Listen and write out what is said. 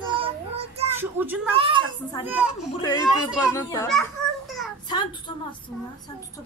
Şu ucundan tutacaksın sadece, tamam mı? Burayı Teyze bana da. Sen tutamazsın lan. Sen tutamazsın.